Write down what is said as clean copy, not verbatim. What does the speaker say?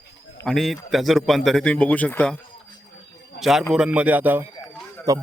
आणि त्याचं रूपांतर हे तुम्ही बघू शकता, चार पोरांमध्ये आता.